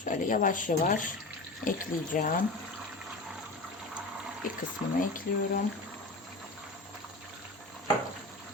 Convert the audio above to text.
Şöyle yavaş yavaş ekleyeceğim. Bir kısmını ekliyorum.